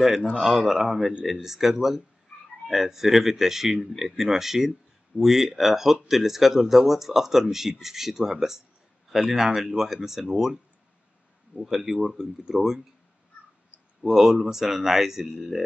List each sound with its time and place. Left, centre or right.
0.0 s speech: centre
0.9 s speech: right
1.2 s speech: centre
14.0 s speech: centre